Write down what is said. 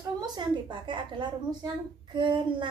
Rumus yang dipakai adalah rumus yang genap.